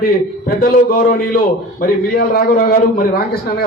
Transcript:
పెద్దలు గౌరవనీయులు మరి మిరియాల రాఘవరావు గారు, మరి రామకృష్ణ.